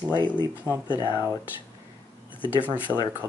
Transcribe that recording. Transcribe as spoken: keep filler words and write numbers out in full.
Slightly plump it out with a different filler called